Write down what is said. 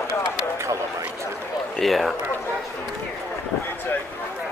Colour makes it. Yeah.